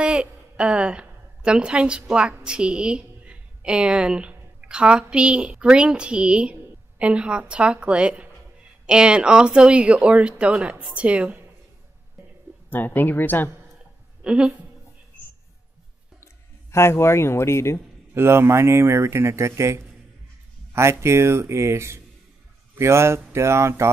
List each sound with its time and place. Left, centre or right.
0.0 s a woman's voice: centre
12.6 s speech: left
14.2 s a woman's voice: centre
16.7 s speech: left
18.1 s speech: right